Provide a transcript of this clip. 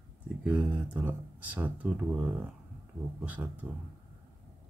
3 tolak 1, 2, 21.